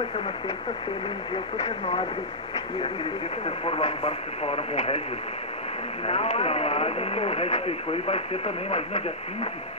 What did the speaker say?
Que é uma sexta-feira, um dia super nobre. E aquele dia que vocês foram lá no bar, vocês falaram com o Regis. Na hora, e o Regis fechou e vai ser também, imagina, dia 15.